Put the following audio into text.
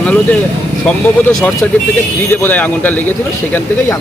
জানালো যে সম্ভবত শর্ট সার্কিট থেকে ফ্রিজে বোধহয় আগুনটা লেগেছিল, সেখান থেকেই।